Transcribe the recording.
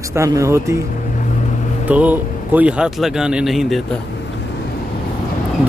पाकिस्तान में होती तो कोई हाथ लगाने नहीं देता।